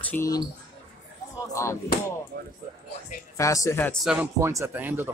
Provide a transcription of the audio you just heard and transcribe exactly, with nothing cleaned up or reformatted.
Um, Fassett had seven points at the end of the